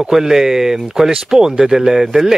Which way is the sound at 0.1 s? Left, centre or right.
Centre.